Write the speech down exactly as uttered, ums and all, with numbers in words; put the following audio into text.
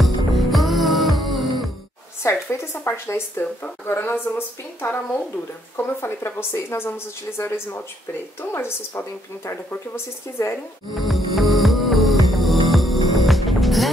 Certo, feita essa parte da estampa, agora nós vamos pintar a moldura. Como eu falei pra vocês, nós vamos utilizar o esmalte preto, mas vocês podem pintar da cor que vocês quiserem.